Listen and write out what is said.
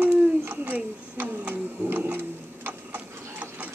She likes.